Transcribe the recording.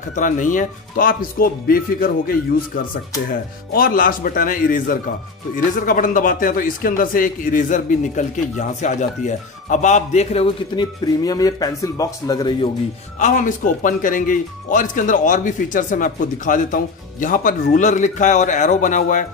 खतरा नहीं है, तो आप इसको बेफिक्र होकर यूज कर सकते हैं। और लास्ट बटन है इरेजर का, तो इरेजर का बटन दबाते हैं तो इसके अंदर से एक इरेजर भी निकल के यहां से आ जाती है। अब आप देख रहे हो कितनी प्रीमियम ये पेंसिल बॉक्स लग रही होगी। अब हम इसको ओपन करेंगे और इसके अंदर और भी फीचर्स है, मैं आपको दिखा देता हूं। यहाँ पर रूलर लिखा है और एरो बना हुआ है।